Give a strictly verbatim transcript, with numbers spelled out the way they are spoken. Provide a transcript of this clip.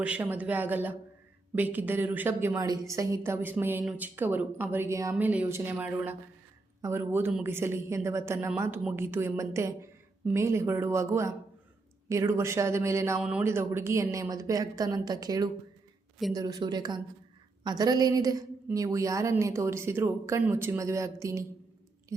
ವರ್ಷ ಮದುವೆ ಆಗಲ್ಲ. ಬೇಕಿದ್ದರೆ ಋಷಭ್ಗೆ ಮಾಡಿ. ಸಂಹಿತಾ, ವಿಸ್ಮಯ ಇನ್ನೂ ಚಿಕ್ಕವರು. ಅವರಿಗೆ ಆಮೇಲೆ ಯೋಚನೆ ಮಾಡೋಣ. ಅವರು ಓದು ಮುಗಿಸಲಿ ಎಂದವ ತನ್ನ ಮಾತು ಮುಗೀತು ಎಂಬಂತೆ ಮೇಲೆ ಹೊರಡುವಾಗ, ಎರಡು ವರ್ಷ ಆದ ಮೇಲೆ ನಾವು ನೋಡಿದ ಹುಡುಗಿಯನ್ನೇ ಮದುವೆ ಆಗ್ತಾನಂತ ಕೇಳು ಎಂದರು ಸೂರ್ಯಕಾಂತ್. ಅದರಲ್ಲೇನಿದೆ, ನೀವು ಯಾರನ್ನೇ ತೋರಿಸಿದ್ರೂ ಕಣ್ಮುಚ್ಚಿ ಮದುವೆ ಆಗ್ತೀನಿ.